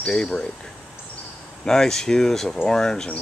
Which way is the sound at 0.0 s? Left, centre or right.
Left.